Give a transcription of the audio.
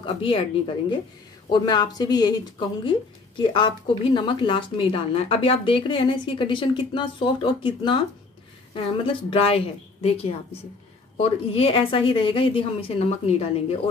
अभी ऐड नहीं करेंगे। और मैं आपसे भी यही कहूँगी कि आपको भी नमक लास्ट में ही डालना है। अभी आप देख रहे हैं ना इसकी कंडीशन कितना सॉफ्ट और कितना मतलब ड्राई है, देखिए आप इसे। और ये ऐसा ही रहेगा यदि हम इसे नमक नहीं डालेंगे। और